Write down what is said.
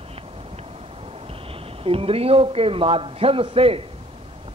इंद्रियों के माध्यम से।